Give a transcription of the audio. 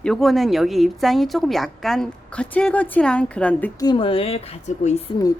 요거는 여기 잎장이 조금 약간 거칠거칠한 그런 느낌을 가지고 있습니다.